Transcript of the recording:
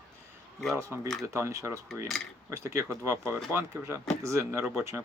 Зараз вам більш детальніше розповім. Ось таких от два павербанки вже з неробочими.